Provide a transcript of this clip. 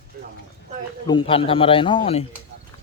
ลุงพันธุ์ทำอะไรเนาะนี่